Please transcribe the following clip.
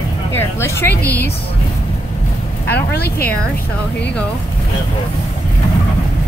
Here, let's trade these. I don't really care, so here you go.